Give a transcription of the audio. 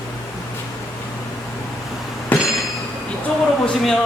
이쪽으로 보시면.